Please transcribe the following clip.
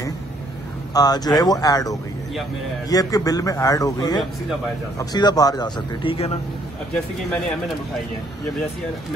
जो है वो ऐड हो गई है, ये आपके बिल में ऐड हो गई है, अब सीधा बाहर जा सकते हैं, ठीक है ना। अब जैसे कि मैंने M&M उठाई है, ये जैसे।